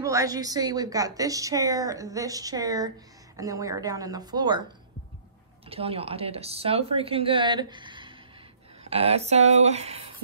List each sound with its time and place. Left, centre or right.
0.0 s a woman's voice: centre
5.7 s a woman's voice: centre